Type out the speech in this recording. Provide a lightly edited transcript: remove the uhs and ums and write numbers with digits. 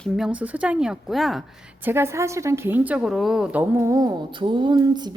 김명수 소장이었고요. 제가 사실은 개인적으로 너무 좋은 집.